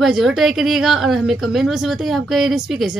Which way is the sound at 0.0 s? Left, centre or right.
Centre.